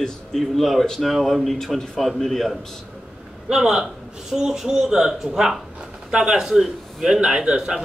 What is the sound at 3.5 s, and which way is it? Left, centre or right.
A man's voice, centre.